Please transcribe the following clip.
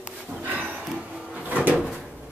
(no speech)